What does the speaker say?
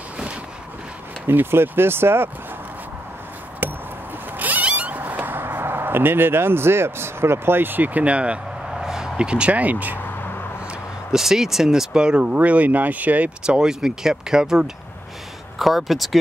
And you flip this up, and then it unzips, but a place you can change. The seats in this boat are really nice shape. It's always been kept covered. Carpet's good.